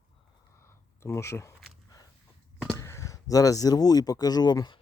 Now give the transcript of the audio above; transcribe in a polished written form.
Тому що зараз зірву і покажу вам.